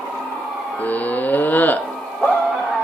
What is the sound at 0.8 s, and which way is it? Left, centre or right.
Music, left.